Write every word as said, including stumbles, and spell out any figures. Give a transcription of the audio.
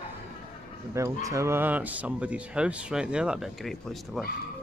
The bell tower, somebody's house right there. That'd be a great place to live.